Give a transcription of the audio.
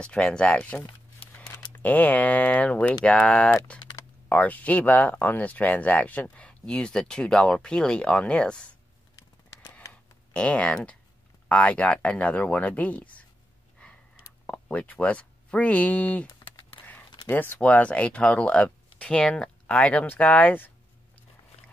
Transaction. And we got our Shiba on this transaction. Used the $2 Peely on this. And I got another one of these, which was free. This was a total of 10 items, guys.